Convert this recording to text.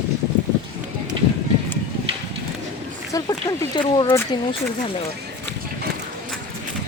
चल पटकन, टीचर ओरडतील उशीर झाल्यावर.